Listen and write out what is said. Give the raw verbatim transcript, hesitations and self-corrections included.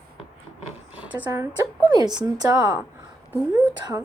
짜잔, 조금이에요, 진짜. 너무 작.